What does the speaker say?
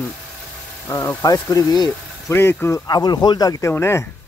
Vice grip이 브레이크 압을 hold하기 때문에.